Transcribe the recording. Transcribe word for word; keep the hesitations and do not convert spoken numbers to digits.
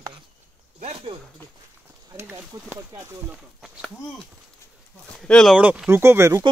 Web पे हो। अरे वेब को चिपक के आते हो लोग। ए लवड़ो, रुको बे, रुको।